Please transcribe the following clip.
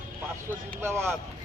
500 জিন্দাবাদ।